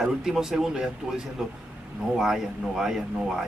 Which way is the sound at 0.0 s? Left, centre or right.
Centre.